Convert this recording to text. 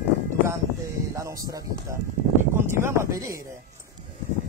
durante la nostra vita e continuiamo a vedere.